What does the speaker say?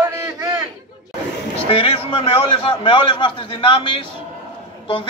Στηρίζουμε με όλες μας τις δυνάμεις τον